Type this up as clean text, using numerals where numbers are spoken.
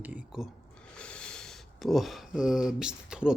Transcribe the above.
게 있고 또 미스터 트롯.